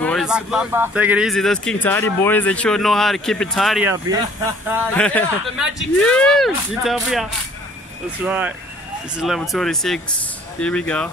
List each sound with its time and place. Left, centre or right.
0.0 s speech: centre